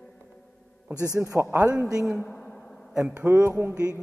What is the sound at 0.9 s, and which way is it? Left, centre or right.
Speech, left.